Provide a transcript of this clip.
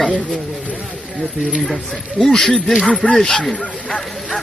Это ерунда все. Уши безупречны.